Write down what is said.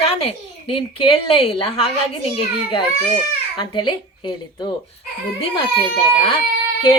ತಾನೆ, ನೀನು ಕೇಳಲೇ ಇಲ್ಲ, ಹಾಗಾಗಿ ನಿಂಗೆ ಹೀಗಾಯಿತು ಅಂಥೇಳಿ ಹೇಳಿತು. ಬುದ್ಧಿ ಮಾತು ಹೇಳಿದಾಗ.